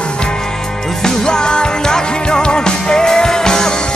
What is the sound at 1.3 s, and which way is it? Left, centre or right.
Music, left.